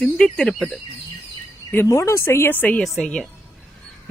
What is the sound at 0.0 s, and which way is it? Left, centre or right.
Speech, centre.